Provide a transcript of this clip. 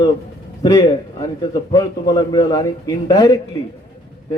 श्रेय आणि त्याचं फळ तुम्हाला मिळेल आणि इनडायरेक्टली.